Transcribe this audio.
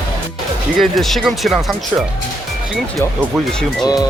이게 이제 시금치랑 상추야. 시금치요? 이거 보이지, 시금치.